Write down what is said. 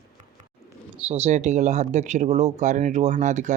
ಸೊಸೈಟಿಗಳ ಅಧ್ಯಕ್ಷರುಗಳು, ಕಾರ್ಯನಿರ್ವಹಣಾಧಿಕಾರಿ.